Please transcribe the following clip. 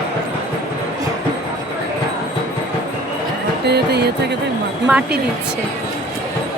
যাতে ইয়ে থাকে, মাটি দিচ্ছে।